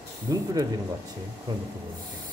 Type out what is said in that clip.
눈 뿌려지는 것 같이 그런 느낌으로 이렇게.